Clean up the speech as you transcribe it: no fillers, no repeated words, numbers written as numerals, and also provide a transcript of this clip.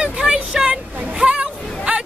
Education, health,